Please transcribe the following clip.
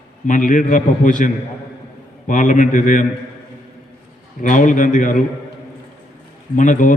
మన leader of opposition parliamentarian Rahul Gandhi గారు, మన గౌరవ.